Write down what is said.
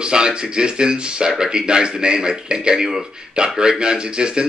Sonic's existence. I recognized the name. I think I knew of Dr. Eggman's existence.